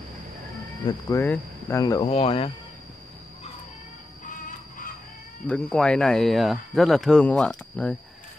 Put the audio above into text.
Nguyệt quế đang nở hoa nhé. Đứng quay này rất là thơm các bạn. Đây.